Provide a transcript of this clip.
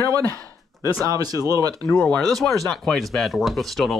One. This obviously is a little bit newer wire. This wire is not quite as bad to work with. Still don't